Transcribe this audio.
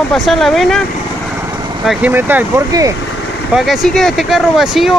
A pasar la avena al Gimetal. ¿Por qué? Para que así quede este carro vacío.